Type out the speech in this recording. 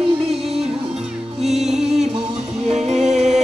一亩一亩田。